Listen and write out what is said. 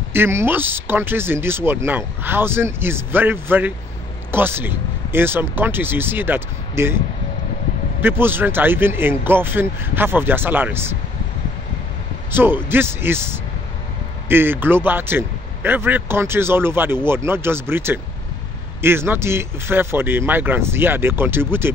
In most countries in this world now, housing is very, very costly. In some countries, you see that the people's rent are even engulfing half of their salaries. So this is a global thing. Every country all over the world, not just Britain, is not fair for the migrants. Yeah, they contribute a